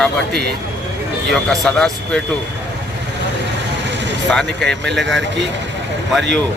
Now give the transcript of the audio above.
కాబట్టి ఈ యొక్క సదాశివపేట స్థానిక ఎమ్మెల్యే గారికి మరియు